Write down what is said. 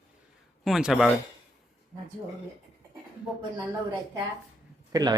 હું હંસાબા આવે? હા, જો હવે બપોરના નવરા થયા. કેટલા?